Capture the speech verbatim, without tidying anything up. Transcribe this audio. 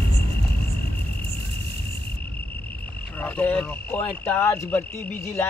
कोई टार्च बत्ती बीजी।